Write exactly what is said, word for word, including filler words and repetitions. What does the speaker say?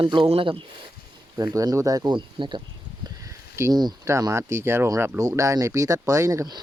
โปร่งนะครับ เพื่อนๆดูใต้กูนนะครับ กิ่งสามารถที่จะรองรับลูกได้ในปีถัดไปนะครับ